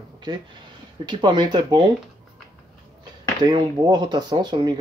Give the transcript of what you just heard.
Ok? O equipamento é bom, tem uma boa rotação, se eu não me engano.